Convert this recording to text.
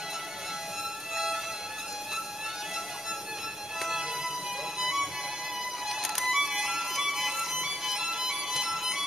(no speech)